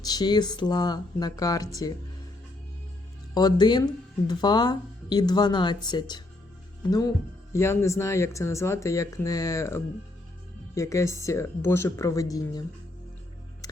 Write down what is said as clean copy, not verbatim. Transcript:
Числа на карті. 1, 2 і 12. Ну, я не знаю, як це назвати, як не якесь Боже провидіння.